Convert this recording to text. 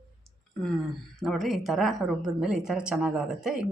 ನೋಡಿರಿ, ಈ ಥರ ರುಬ್ಬಿದ ಮೇಲೆ ಈ ಥರ ಚೆನ್ನಾಗಾಗುತ್ತೆ. ಈಗ.